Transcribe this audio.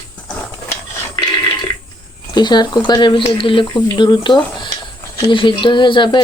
Pressure কুকারের ভিতর দিলে খুব দ্রুত সিদ্ধ হয়ে যাবে।